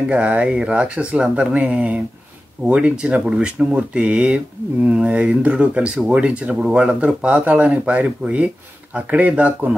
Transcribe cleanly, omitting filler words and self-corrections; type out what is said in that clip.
ఈ రాక్షసులందరినీ ఓడించినప్పుడు విష్ణుమూర్తి ఇంద్రుడు కలిసి ఓడించినప్పుడు వాళ్ళందరూ పాతాళానికి పారిపోయి అక్కడే దాక్కున్నారు.